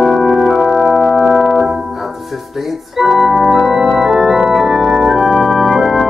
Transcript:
Add the 15th.